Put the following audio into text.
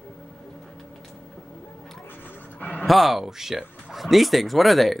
Oh, shit. These things, what are they?